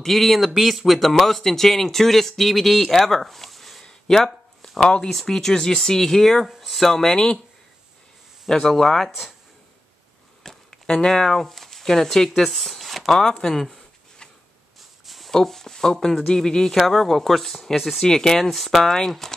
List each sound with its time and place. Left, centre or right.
0.0 s speech: centre
3.8 s a sound: centre
4.6 s speech: left
5.1 s speech: centre
7.1 s speech: left
8.5 s speech: centre
10.4 s speech: centre
14.8 s a sound: centre
15.3 s speech: centre
18.0 s speech: centre
18.9 s speech: centre